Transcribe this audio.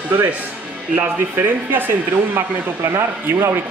Entonces, las diferencias entre un magnetoplanar y un